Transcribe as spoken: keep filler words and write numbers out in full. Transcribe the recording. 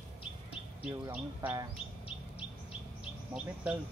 Chiều rộng tàn một mét tư.